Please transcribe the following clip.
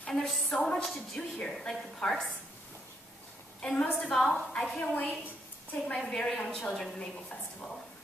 And there's so much to do here, like the parks. And most of all, I can't wait to take my very own children to Maple Festival.